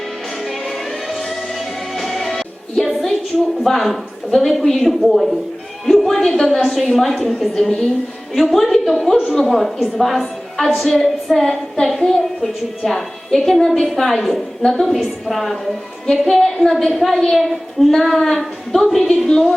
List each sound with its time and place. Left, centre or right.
1.1 s music: centre
3.6 s a woman's voice: centre
5.8 s a sound: centre
6.1 s a woman's voice: centre